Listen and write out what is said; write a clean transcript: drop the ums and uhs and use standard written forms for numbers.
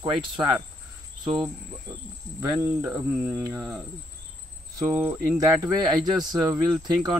Quite sharp. So in that way I just will think on.